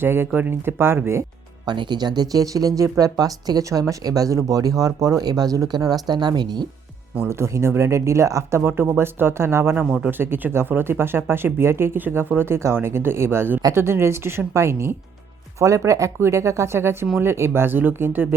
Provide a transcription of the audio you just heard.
জায়গা করে নিতে পারবে। অনেকে জানতে চেয়েছিলেন যে প্রায় 5 থেকে 6 মাস এই বাসগুলো বডি হওয়ার পরও এই বাসগুলো কেন রাস্তায় নামেনি। মূলত হিনো ব্র্যান্ডের ডিলার আফতাব অটোমোবাইলস তথা নাভানা মোটরসের কিছু গাফলতি, পাশাপাশি বিআরটির কিছু গাফলতির কারণে কিন্তু এই বাসগুলো এতদিন রেজিস্ট্রেশন পায়নি। ফলে প্রায় 1 কোটি টাকা কাছাকাছি মূল্যের এই বাসগুলো কিন্তু।